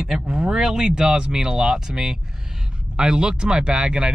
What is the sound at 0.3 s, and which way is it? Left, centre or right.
Speech, centre.